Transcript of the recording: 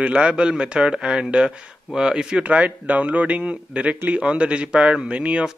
Reliable method, and if you try downloading directly on the Digipad, many of